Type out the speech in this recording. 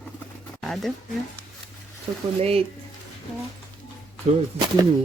Chocolate. So, es ist genug.